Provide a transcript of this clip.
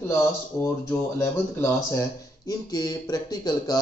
Class और जो 11th class है इनके प्रैक्टिकल का।